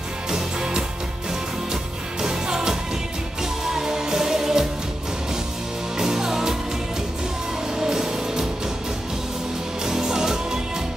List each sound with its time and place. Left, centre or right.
0.3 s music: centre
2.2 s music: centre
5.9 s music: centre
7.8 s music: centre
9.8 s music: centre